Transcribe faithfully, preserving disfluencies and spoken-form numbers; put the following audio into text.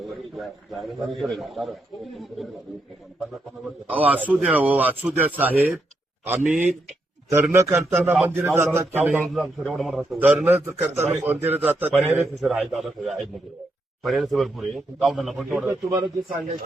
अहो, असू द्या हो, असू द्या साहेब. आम्ही धरणं करताना मंदिरं जातात की नाही? धरणं करताना मंदिरं जातात की नाही? पर्याय सर आहेत दादा, सगळे आहेत म्हणजे पर्याय भरपूर आहे, पण गावठाणा पण तेवढं. तुम्हाला जे सांगायचं.